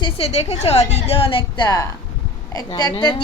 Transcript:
এসেছে, দেখেছো? দিদন একটা একটা একটা।